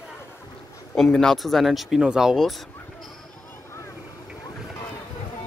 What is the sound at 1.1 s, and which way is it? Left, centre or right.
Speech, centre.